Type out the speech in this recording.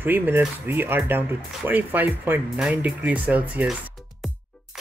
3 minutes, we are down to 25.9 degrees Celsius.